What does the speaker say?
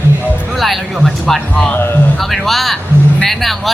ไม่เป็นไรเราอยู่กับปัจจุบันพอ เอาเป็นว่าแนะนำว่า